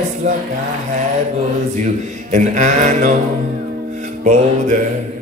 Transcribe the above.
Luck I had was you, and I know Boulder.